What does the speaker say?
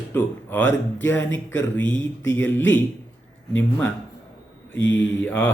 Organic ರೀತಿಯಲ್ಲಿ ನಿಮ್ಮ ಈ.